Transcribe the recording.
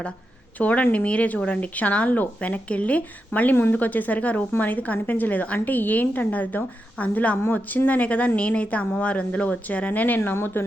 చూడండి, మీరే చూడండి, క్షణాల్లో వెనక్కి వెళ్ళి మళ్ళీ ముందుకు వచ్చేసరికి ఆ రూపం అనేది కనిపించలేదు. అంటే ఏంటంటే అర్థం, అందులో అమ్మ వచ్చిందనే కదా. నేనైతే అమ్మవారు అందులో వచ్చారనే నేను నమ్ముతున్నాను.